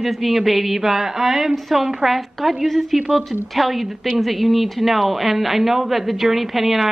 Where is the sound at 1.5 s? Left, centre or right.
Centre.